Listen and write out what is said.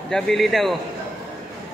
Dabili daw.